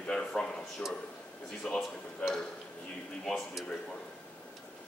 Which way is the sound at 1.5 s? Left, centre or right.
Centre.